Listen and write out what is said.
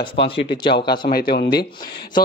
Response sheet ఇచ్చే అవకాశం అయితే ఉంది. సో